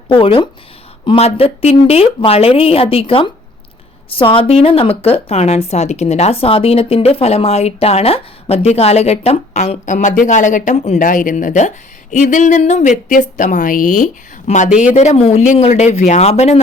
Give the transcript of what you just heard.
പലപ്പോഴും മതത്തിന്റെ വളരെയധികം സ്വാധീനം നമുക്ക് കാണാൻ സാധിക്കുന്നുണ്ട്. ആ സ്വാധീനത്തിന്റെ ഫലമായിട്ടാണ് മധ്യകാലഘട്ടം ഉണ്ടായിരുന്നത്. ഇതിൽ നിന്നും വ്യത്യസ്തമായി മതേതര മൂല്യങ്ങളുടെ വ്യാപനം.